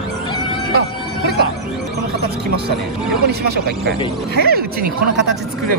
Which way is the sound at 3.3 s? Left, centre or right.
Right.